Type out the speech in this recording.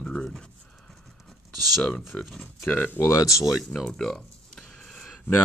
to 750. Okay, well that's like no duh. Now,